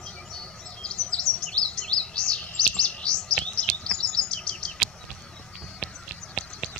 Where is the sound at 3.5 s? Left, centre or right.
Centre.